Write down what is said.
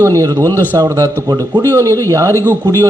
ನೀರು 1010 ಕೋಟಿ. ಕುಡಿಯೋ ನೀರು ಯಾರಿಗೂ ಕುಡಿಯೋ.